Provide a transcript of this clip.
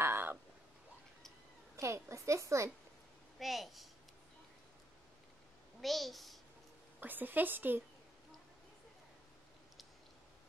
Okay, what's this one? Fish. Fish. What's the fish do?